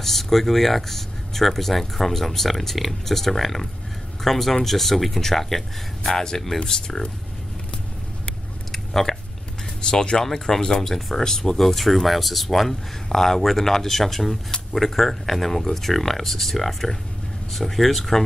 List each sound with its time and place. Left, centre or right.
0.0 s speech: centre
8.7 s a sound: centre
9.8 s speech: left
11.0 s speech: centre